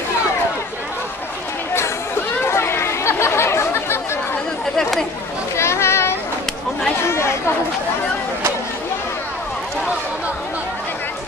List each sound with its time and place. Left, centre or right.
2.4 s chatter: left
5.6 s children playing: left
7.1 s chatter: left